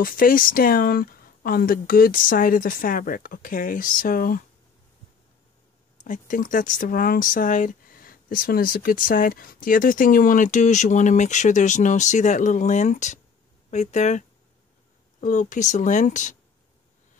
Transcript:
Face down on the good side of the fabric. Okay, so I think that's the wrong side. This one is the good side. The other thing you want to do is you want to make sure there's no, see that little lint right there? A little piece of lint.